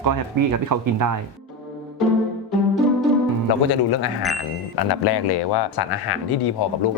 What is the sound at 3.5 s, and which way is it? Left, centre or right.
Speech, left.